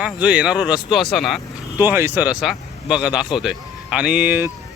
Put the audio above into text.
जो येणारो रस्तो असा ना तो हैसर असा बघा दाखवतोय. आणि.